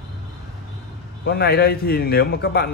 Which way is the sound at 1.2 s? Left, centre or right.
Left.